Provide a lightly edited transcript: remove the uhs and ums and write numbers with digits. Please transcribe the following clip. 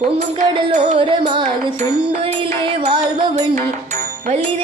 பொங்கும் கடலோரமாக செந்தூரிலே வாழ்பவன் நீ. வள்ளி.